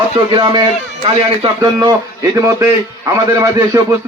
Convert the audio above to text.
গ্রামের কালিয়ানি জন্য ইতিমধ্যেই আমাদের মাঝে এসে উপস্থিত।